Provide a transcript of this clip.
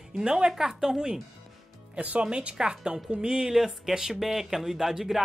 E não é cartão ruim. É somente cartão com milhas, cashback, anuidade grátis.